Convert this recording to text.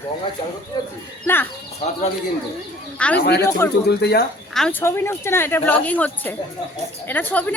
না, আমি ভিডিও করবো। তুলতে যা। আমি ছবি নিচ্ছে না, এটা ব্লগিং হচ্ছে, এটা ছবি।